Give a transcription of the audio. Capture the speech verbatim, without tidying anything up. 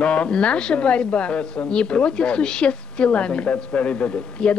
Наша борьба не против существ с телами. Я